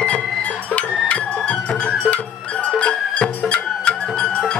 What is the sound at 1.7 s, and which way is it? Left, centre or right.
Music, centre.